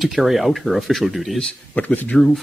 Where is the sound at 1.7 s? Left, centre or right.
Left.